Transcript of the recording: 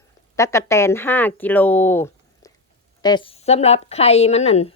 ตั๊กแตน 5 กิโล แต่สำหรับไข่มันนั่น